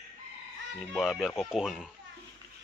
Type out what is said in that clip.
Ini buat biar kokoh ni.